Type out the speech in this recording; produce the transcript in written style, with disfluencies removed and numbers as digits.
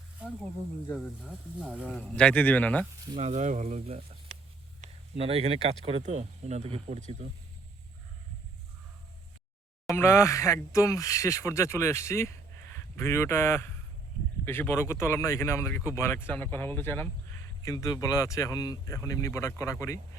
আর কত দূর যাবেন না, না যাওয়াই ভালো। যাইতে দিবে না, না? না যাওয়াই ভালো এগুলা। ওনারা এখানে কাজ করে তো, ওনাদেরকে পরিচিত। আমরা একদম শেষ পর্যায়ে চলে এসেছি। ভিডিওটা বেশি বড় করতে পারলাম না, এখানে আমাদেরকে খুব ভয় লাগছে। আমরা কথা বলতে চাইলাম, কিন্তু বলা যাচ্ছে এখন এখন এমনি বর্ডার করা করি।